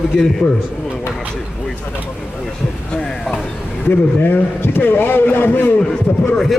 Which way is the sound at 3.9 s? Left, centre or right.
Left.